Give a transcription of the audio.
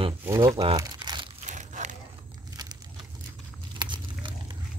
Uống nước nè.